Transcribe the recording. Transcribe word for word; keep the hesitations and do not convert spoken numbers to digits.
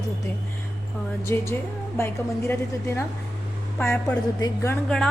होते. जे जे बायका मंदिरात येत होते ना, पाया पडत होते. गणगणा.